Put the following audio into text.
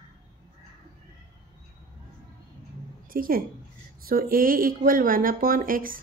ठीक है, so a equal 1 upon x.